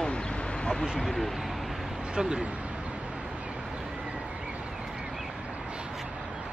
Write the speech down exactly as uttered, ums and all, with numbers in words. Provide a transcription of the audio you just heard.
와보시기를 추천드립니다.